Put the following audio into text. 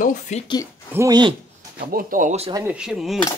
Não fique ruim, tá bom? Então, ó, você vai mexer muito.